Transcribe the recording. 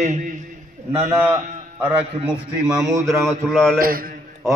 ننا ہرا کہ مفتی محمود رحمۃ اللہ علیہ۔